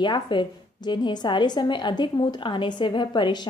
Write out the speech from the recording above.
या फिर जिन्हें सारे समय अधिक मूत्र आने से वह परेशान।